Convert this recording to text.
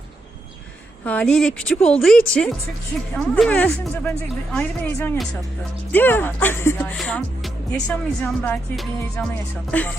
Haliyle küçük olduğu için. Küçük ama alışınca bence ayrı bir heyecan yaşattı. Değil mi? Yani şu an yaşamayacağım belki bir heyecanı yaşattı bana.